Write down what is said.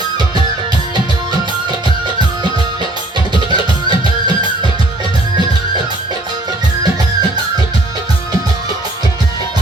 (no speech)